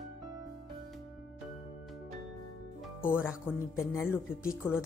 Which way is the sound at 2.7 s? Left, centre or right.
Centre.